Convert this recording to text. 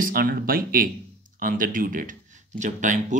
Dishonoured by A on the due date. जब time पूरा।